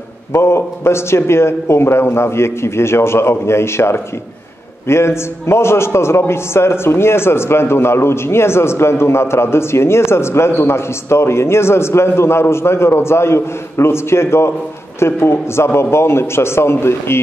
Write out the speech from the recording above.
Bo bez Ciebie umrę na wieki w jeziorze ognia i siarki. Więc możesz to zrobić w sercu nie ze względu na ludzi, nie ze względu na tradycję, nie ze względu na historię, nie ze względu na różnego rodzaju ludzkiego typu zabobony, przesądy i